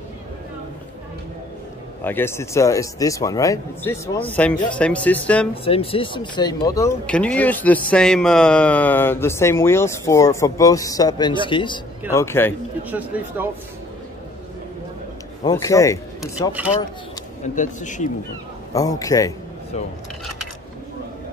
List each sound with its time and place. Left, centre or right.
2.0 s speech: centre
5.5 s speech: left
12.9 s speech: centre
15.4 s speech: centre
16.2 s speech: centre
17.6 s speech: left
18.7 s speech: centre